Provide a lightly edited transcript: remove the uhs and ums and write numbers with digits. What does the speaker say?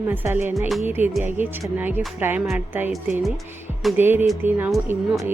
ಮಸಾಲೆಯನ್ನು ಈ ರೀತಿಯಾಗಿ ಚೆನ್ನಾಗಿ ಫ್ರೈ ಮಾಡ್ತಾ ಇದ್ದೇನೆ. ಇದೇ ರೀತಿ ನಾವು ಇನ್ನೂ.